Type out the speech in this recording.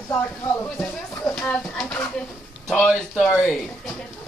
Whose is this? I think it's Toy Story. I think it's.